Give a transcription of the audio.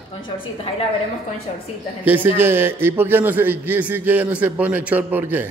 Con shortcitos, ahí la veremos con shortcitos. ¿Qué sí que, y por qué no se, y quiere decir que ella no se pone short, por qué?